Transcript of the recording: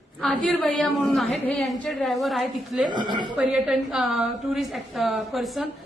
आदिर भैया म्हणून आहेत, हे यांचे ड्रायव्हर आहेत इथले पर्यटन टुरिस्ट पर्सन.